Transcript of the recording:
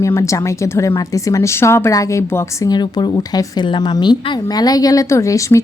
আমি আমার জামাইকে ধরে মারতেছি, মানে সব রাগ এই বক্সিং এর উপর উঠায় ফেললাম আমি। আর মেলায় গেলে তো রেশমি।